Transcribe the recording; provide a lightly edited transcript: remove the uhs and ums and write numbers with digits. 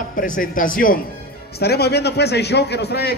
Presentación. Estaremos viendo pues el show que nos trae.